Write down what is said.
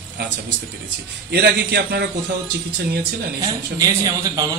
আচ্ছা, বুঝতে পেরেছি। এর আগে কি আপনারা কোথাও চিকিৎসা নিয়েছিলেন এই সমস্যার? নিয়েছি, আমাদের।